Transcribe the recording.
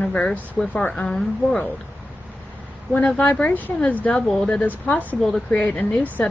Universe with our own world. When a vibration is doubled, it is possible to create a new set